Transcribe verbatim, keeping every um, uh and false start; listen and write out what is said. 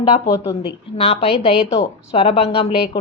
పోతుంది. నాపై దయతో స్వరభంగం లేకుండా.